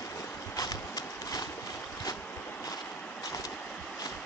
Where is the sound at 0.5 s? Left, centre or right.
Left.